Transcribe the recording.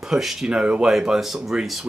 Pushed, you know, away by this sort of really sweet.